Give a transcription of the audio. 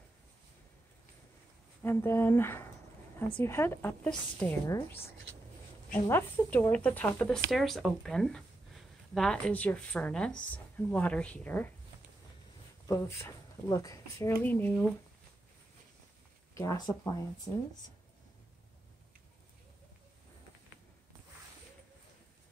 And then as you head up the stairs, I left the door at the top of the stairs open. That is your furnace and water heater. Both look fairly new gas appliances.